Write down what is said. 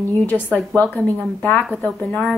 You just like welcoming them back with open arms.